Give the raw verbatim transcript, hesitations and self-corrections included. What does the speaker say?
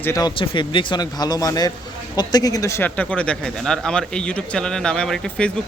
যেটা হচ্ছে ফেব্রিক্স অনেক ভালো মানের, প্রত্যেকে কিন্তু শেয়ারটা করে দেখাই দেন। আর আমার এই ইউটিউব চ্যানেলের নামে আমার একটি ফেসবুক।